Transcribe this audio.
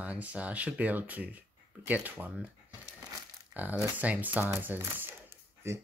So I should be able to get one the same size as the